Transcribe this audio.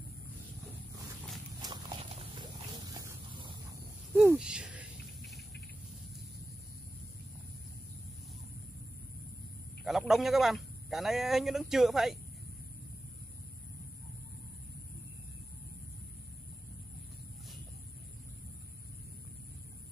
Cá lóc đông nha các bạn. Cá này hình như đang chữa phải.